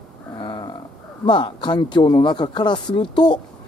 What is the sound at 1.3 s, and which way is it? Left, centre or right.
Speech, centre.